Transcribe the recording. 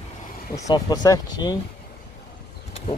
O som ficou certinho.